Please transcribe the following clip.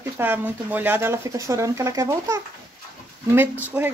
Que tá muito molhada, ela fica chorando que ela quer voltar. Com medo de escorregar.